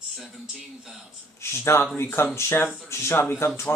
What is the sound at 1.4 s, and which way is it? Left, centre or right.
Speech, left.